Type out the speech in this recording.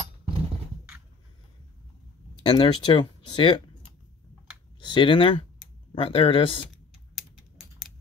And there's two. See it? See it in there? Right there it is.